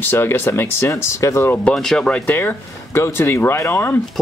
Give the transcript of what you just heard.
So I guess that makes sense. Got the little bunch up right there. Go to the right arm.